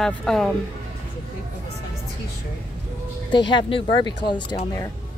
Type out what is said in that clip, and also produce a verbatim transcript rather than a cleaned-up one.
Have, um, It's a big oversized t-shirt. They have new Barbie clothes down there.